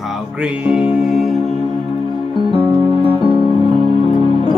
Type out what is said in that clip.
How great.